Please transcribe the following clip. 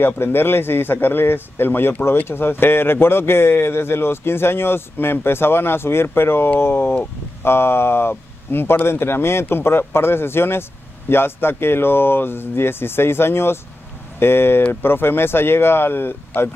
Aprenderles y sacarles el mayor provecho, ¿sabes? Recuerdo que desde los 15 años me empezaban a subir, pero a un par de entrenamientos, un par de sesiones, ya hasta que los 16 años el profe Mesa llega al